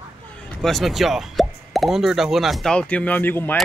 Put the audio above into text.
Próximo aqui, ó. Condor da Rua Natal. Tem o meu amigo Michael.